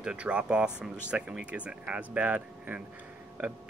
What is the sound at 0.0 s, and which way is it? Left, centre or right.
Speech, centre.